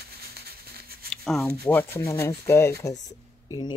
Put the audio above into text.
Watermelon is good because you need.